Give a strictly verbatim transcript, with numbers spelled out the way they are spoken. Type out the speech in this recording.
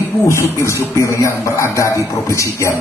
Supir-supir yang berada di Provinsi Jambi.